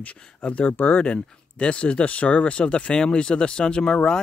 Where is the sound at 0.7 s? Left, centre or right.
Left.